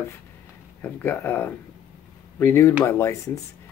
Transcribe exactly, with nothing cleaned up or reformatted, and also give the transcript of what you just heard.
Have got, uh, renewed my license.